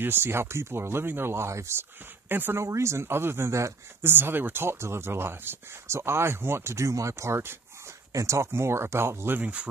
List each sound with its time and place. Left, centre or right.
0.0 s speech: right
2.6 s speech: right
4.1 s speech: right
9.4 s speech: centre